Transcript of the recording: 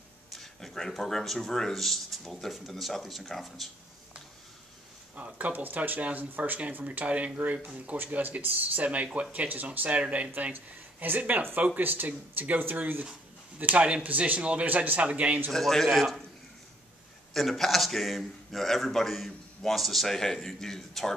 As great a program as Hoover is, it's a little different than the Southeastern Conference. A couple of touchdowns in the first game from your tight end group, and of course Gus gets 7, 8 catches on Saturday and things. Has it been a focus to go through the tight end position a little bit, or is that just how the games have worked out? In the past game, everybody wants to say, hey, you need to target.